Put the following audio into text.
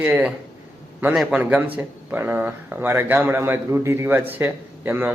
કે મને પણ ગમશે, પણ અમારા ગામડામાં એક રૂઢિ રિવાજ છે, એમાં.